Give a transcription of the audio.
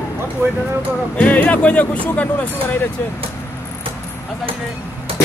Ila kwenye kushuka ndio unashuka na ile cheni. Sasa ile.